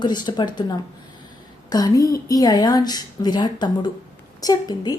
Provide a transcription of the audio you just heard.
ఇష్టపడుతున్నాం. కానీ ఈ అయాన్ష్ విరాట్ తమ్ముడు చెప్పింది.